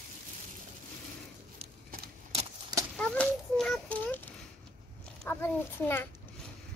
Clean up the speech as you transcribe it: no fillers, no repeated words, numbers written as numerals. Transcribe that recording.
Qabın içine atayım. Qabın içine.